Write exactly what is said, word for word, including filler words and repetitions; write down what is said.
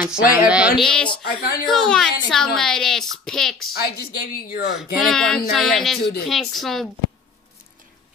Wait, I found your, I found your Who wants some one. of this pixel? I just gave you your organic one. Now you have two dicks. Pixel.